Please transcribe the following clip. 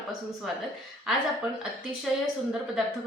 पासून स्वागत. आज आपण अतिशय सुंदर पदार्थ.